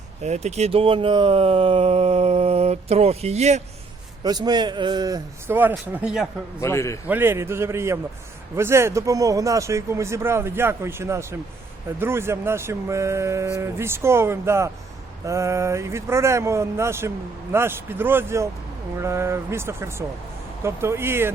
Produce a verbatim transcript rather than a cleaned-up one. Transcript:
Е, Такі доволі е, трохи є. Ось ми е, з товаришем, як звати? Валерій. Валерій, дуже приємно. Везе допомогу нашу, яку ми зібрали, дякуючи нашим е, друзям, нашим е, військовим. Да. Е, і відправляємо нашим, наш підрозділ е, в місто Херсон. Тобто і